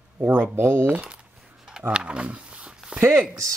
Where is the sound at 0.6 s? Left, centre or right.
Right.